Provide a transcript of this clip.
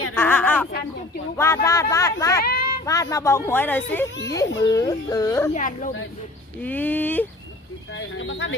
อ่ะ วาด วาด วาด วาด วาดมาบอกหวยหน่อยสิ อี มือถือ อี